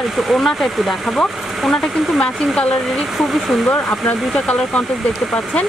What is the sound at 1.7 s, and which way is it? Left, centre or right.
Speech, centre.